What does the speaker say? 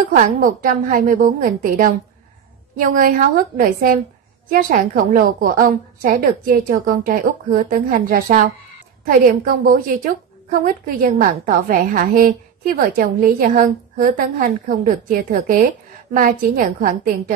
Khoảng 124.000 tỷ đồng. Nhiều người háo hức đợi xem gia sản khổng lồ của ông sẽ được chia cho con trai út Hứa Tấn Hanh ra sao. Thời điểm công bố di chúc, không ít cư dân mạng tỏ vẻ hả hê khi vợ chồng Lý Gia Hân, Hứa Tấn Hanh không được chia thừa kế mà chỉ nhận khoản tiền trợ.